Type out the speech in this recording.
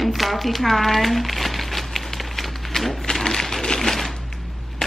Salty Kind. Let's actually.